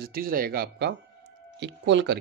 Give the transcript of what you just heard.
It is रहेगा आपका equal करके।